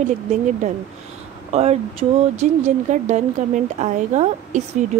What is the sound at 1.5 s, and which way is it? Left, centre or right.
Speech, right.